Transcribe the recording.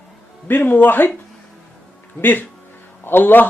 Bir muvahhid, bir, Allah.